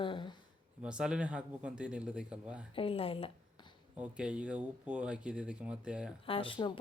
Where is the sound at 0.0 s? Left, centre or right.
Centre.